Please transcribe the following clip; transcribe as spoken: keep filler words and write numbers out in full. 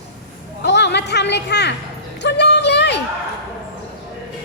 เอาออกมาทำเลยค่ะ ทดลองเลย